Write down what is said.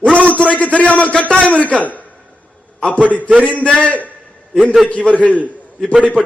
உளவுத்துறைக்கு தெரியாமல் கட்டாயம் இருக்காது. அப்படி தெரிந்தே இன்றைக்கு இவர்கள் இப்படிப்பட்ட.